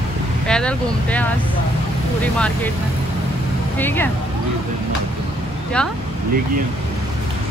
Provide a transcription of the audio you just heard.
पैदल घूमते हैं आज पूरी मार्केट में, ठीक है? क्या? लेगियाँ।